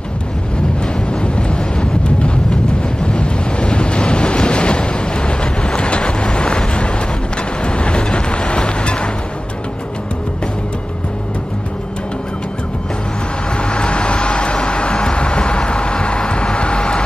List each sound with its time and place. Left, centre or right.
1.2 s a sound: left
7.6 s vehicle: left
13.6 s vehicle: left